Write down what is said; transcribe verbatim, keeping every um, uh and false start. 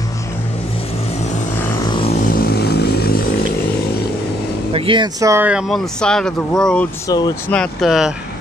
Again, sorry, I'm on the side of the road, so it's not the